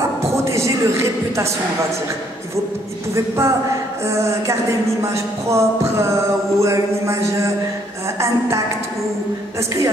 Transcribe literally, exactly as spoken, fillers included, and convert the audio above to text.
Protéger leur réputation, on va dire. Ils ne pouvaient pas euh, garder une image propre euh, ou une image euh, intacte, ou... parce qu'il y a